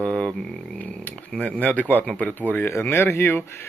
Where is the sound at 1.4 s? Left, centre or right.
Centre.